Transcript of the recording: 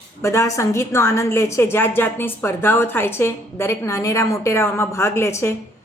બધા સંગીતનો આનંદ લે છે. જાત જાતની સ્પર્ધાઓ થાય છે. દરેક નાનેરા મોટેરા એમાં ભાગ લે છે.